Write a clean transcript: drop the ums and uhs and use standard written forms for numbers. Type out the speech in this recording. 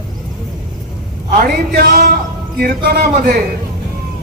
आणि त्या कीर्तनामध्ये.